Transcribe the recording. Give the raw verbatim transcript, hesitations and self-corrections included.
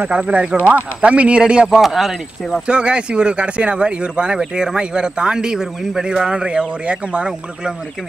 களத்தில் இறக்கிடுவோம். தம்பி நீ ரெடியாப்பா? ரெடி. சரி. ஸோ கைஸ், இவர் கடைசி நபர். இவர் பாருங்க வெற்றிகரமாக இவரை தாண்டி இவர் வின் பண்ணிடுவாங்கன்ற ஒரு ஏக்கம் பாருங்க உங்களுக்குள்ளும் இருக்கும்.